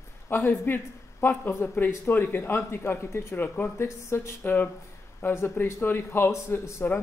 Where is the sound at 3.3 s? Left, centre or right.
Left.